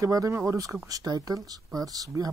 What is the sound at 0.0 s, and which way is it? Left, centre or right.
Speech, right.